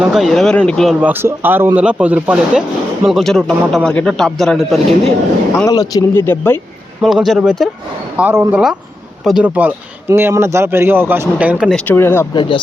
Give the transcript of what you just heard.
ఇంకా 22 కిలోల బాక్స్ 610 రూపాయలు అయితే ములకలచెరువు టమాటా మార్కెట్లో టాప్ ధర అనేది పలికింది. అంగళ్ళు వచ్చి 870, ములకలచెరువు అయితే 610 రూపాయలు. ఇంకా ఏమైనా ధర పెరిగే అవకాశం ఉంటే కనుక నెక్స్ట్ వీడియో update చేస్తాను.